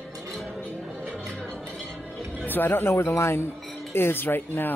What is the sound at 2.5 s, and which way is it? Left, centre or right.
Speech, left.